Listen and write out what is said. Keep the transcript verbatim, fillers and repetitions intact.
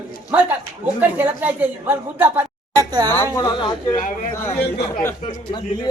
మరి క- ఒక్కటి సెలెక్ట్ అయితే మరి గుద్ద పని.